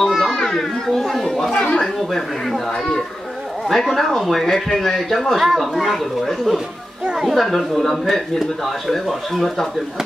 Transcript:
Magam bungli n bung timung, wa hkrum ai ngu hpe mu mada i. Ngai hku na gaw moi, ngai hkring ai chyam gaw shiga ngu na galaw rai timung, mungdan lawt lu lam hpe myit mada shaloi gaw, shanglawt dap de mung